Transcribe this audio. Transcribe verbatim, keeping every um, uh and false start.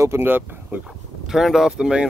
Opened up, we turned off the main.